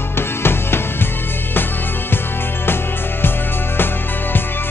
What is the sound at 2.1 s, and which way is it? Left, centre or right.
Music, left.